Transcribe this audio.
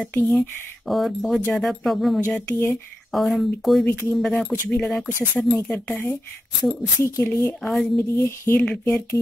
जाती हैं और बहुत ज़्यादा प्रॉब्लम हो जाती है और हम कोई भी क्रीम लगाएं, कुछ भी लगाएं, कुछ असर नहीं करता है। सो उसी के लिए आज मेरी ये heal repair cream.